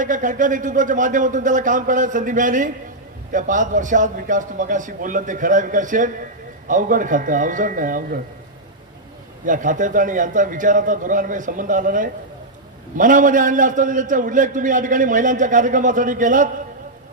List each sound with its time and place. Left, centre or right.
0.0 s a man's voice: right
9.5 s a man's voice: right